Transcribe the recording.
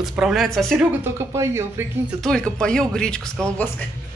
Справляется. А Серега только поел, прикиньте, только поел гречку с колбаской.